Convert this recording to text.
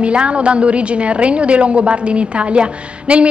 Milano, dando origine al Regno dei Longobardi in Italia. Nel